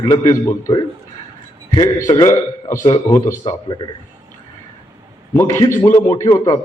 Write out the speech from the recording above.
घडलं तेच बोलतोय. हे सगळं असं होत असतं आपल्याकडे. मग हीच मुलं मोठी होतात.